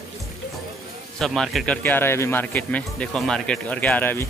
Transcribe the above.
सब मार्केट करके आ रहा है अभी मार्केट में, देखो मार्केट करके आ रहा है अभी।